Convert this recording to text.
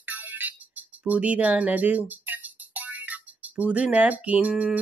புதிதானது புது நாப்கின்.